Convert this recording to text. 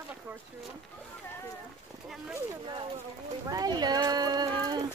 Hello.